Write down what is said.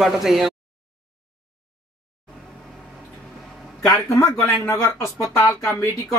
चाहिँ कार्यक्रममा गल्याङ नगर अस्पतालका मेडिकल।